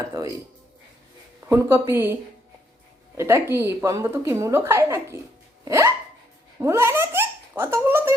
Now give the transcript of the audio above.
তো ওই ফুলকপি। এটা কি পম্বতু কি মূলো খায় নাকি? হ্যাঁ, মূলো নাকি? কতগুলো তুই?